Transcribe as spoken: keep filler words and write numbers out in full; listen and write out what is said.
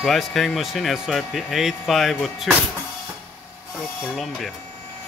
Rice cake machine S Y P eight five two for Colombia.